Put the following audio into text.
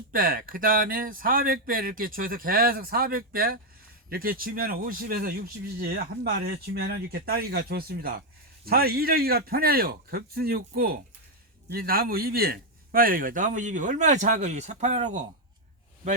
배, 그 다음에 400배 이렇게 줘서 계속 400배 이렇게 주면 50에서 60이지 한 마리 주면은 이렇게 딸기가 좋습니다. 잘 이러기가 편해요. 겹순이 없고 이 나무 잎이 봐요. 이거 나무 잎이 얼마나 작아요. 이거 새파랗고.